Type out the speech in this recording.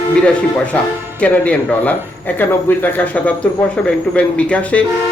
82 পয়সা। Canadian dollar 91 টাকা 77 পয়সা bank to bank বিকাশে।